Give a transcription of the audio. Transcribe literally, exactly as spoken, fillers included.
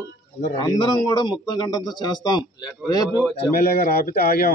అందరం కూడా ముక్త కంఠంతో చేస్తాం. రేపు ఎమ్మెల్యే గారు ఆపితే ఆగాం.